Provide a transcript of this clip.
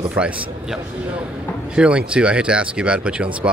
The price. Yep. Herelink 2, I hate to ask you about it, put you on the spot.